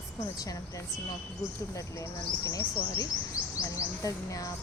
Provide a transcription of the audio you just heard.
తీసుకొని వచ్చాను ఫ్రెండ్స్, నాకు గుర్తుండట్లేదు, అందుకనే సారీ. మరి అంత.